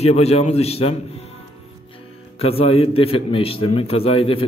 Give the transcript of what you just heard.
Yapacağımız işlem kazayı def etme işlemi. Kazayı def